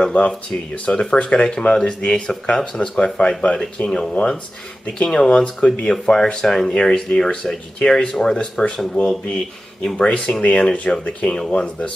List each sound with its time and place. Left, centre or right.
0.2 s speech: left
3.5 s speech: centre
9.8 s speech: left